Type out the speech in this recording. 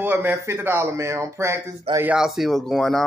Boy, man, $50, man, on practice. Hey, y'all see what's going on.